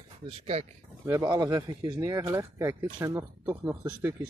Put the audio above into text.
Dus kijk, we hebben alles eventjes neergelegd. Kijk, dit zijn toch nog de stukjes.